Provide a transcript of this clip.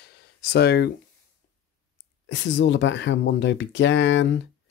So this is all about how Mondo began.